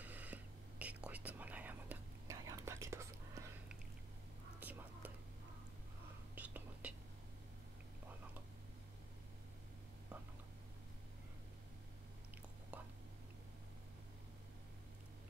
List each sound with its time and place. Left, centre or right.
0.0 s whispering: centre
6.3 s whispering: centre
12.7 s whispering: centre